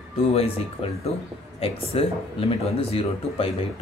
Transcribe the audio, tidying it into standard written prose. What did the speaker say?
2y is equal to x, limit வந்து 0 to pi by 2.